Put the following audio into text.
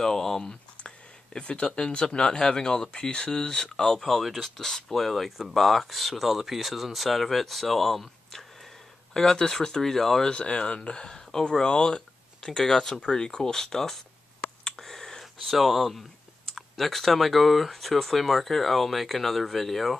So, if it ends up not having all the pieces, I'll probably just display, like, the box with all the pieces inside of it. So, I got this for $3, and overall, I think I got some pretty cool stuff. So, next time I go to a flea market, I will make another video.